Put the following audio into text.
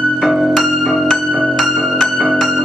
(no speech)